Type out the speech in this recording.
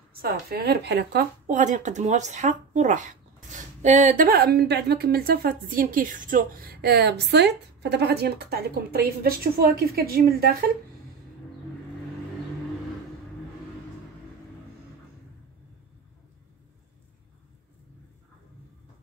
صافي غير بحال هكا، وغادي نقدموها بصحة والراحة. دابا من بعد ما كملتها فالتزيين كيف شفتوا بسيط. فدابا غادي نقطع لكم الطريف باش تشوفوها كيف كتجي من الداخل.